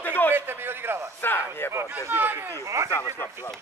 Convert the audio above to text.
Pete mi odigrava. Sam jebote, život i ti ukucavaš loptu.